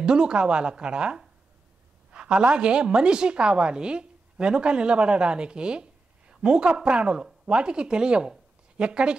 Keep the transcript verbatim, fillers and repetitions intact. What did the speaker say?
ఎద్దులు కావాలక్కడ, అలాగే మనిషి కావాలి వెనుక నిలబడడానికి. మూక ప్రాణులు వాటికి తెలియవు ఎక్కడికి.